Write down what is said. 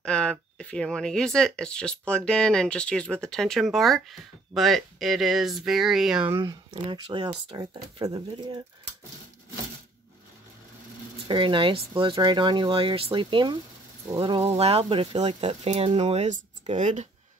If you want to use it, it's just plugged in and just used with a tension bar. But it is very, and actually I'll start that for the video. It's very nice. Blows right on you while you're sleeping. It's a little loud, but I feel like that fan noise, it's good.